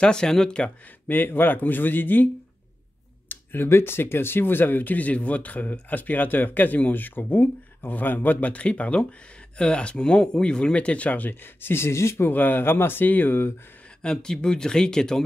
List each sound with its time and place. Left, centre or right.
0.0 s speech: centre
0.8 s speech: left
3.3 s speech: left
12.3 s speech: left
13.8 s speech: centre